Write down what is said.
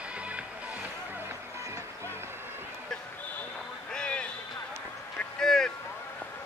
20, 21।